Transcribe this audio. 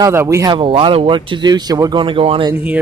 Now that we have a lot of work to do, so we're going to go on in here.